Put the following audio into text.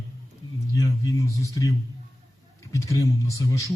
Я війну зустрів під Кримом на Сивашу.